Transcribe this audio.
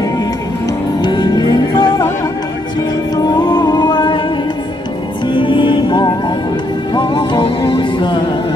源源不絕撫慰，只望可補償。